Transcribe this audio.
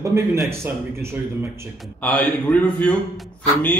But maybe next time we can show you the McChicken. I agree with you. For me,